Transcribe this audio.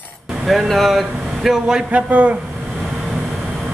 Then little white pepper.